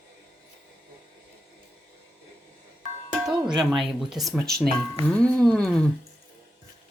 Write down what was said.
То вже має бути смачний.